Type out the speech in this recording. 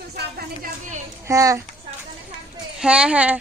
হ্যাঁ হ্যাঁ হ্যাঁ।